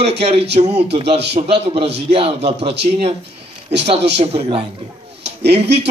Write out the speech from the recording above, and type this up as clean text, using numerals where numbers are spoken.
Che ha ricevuto dal soldato brasiliano, dal Pracinha, è stato sempre grande. E invito